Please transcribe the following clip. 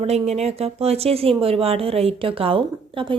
നമ്മളിങ്ങനെയൊക്കെ purchase ചെയ്യുമ്പോൾ ഒരുപാട് റേറ്റൊക്കെ ആവും. അപ്പോൾ.